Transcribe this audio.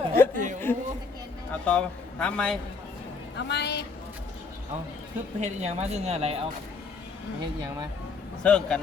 เอาต่อถามไหม เอาไหม เอาคือเฮ็ดอิหยังมาคือเหงื่อไหลเอาเฮ็ดอิหยังมา เซิ่งกัน